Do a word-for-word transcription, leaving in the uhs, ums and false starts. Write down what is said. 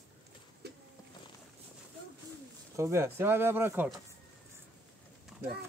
خب بیا سیاه بیا برو کار کن. بیا.